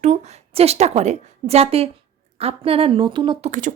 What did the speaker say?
একটু চেষ্টা করে যাতে আপনারা নতুনত্ব কিছু।